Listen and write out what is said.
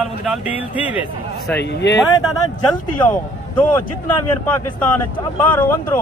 उंदे नाल डील थी वैसी। सही। ये मैं दादा जल्दी आओ दो जितना भी पाकिस्तान बाहरों अंदरों।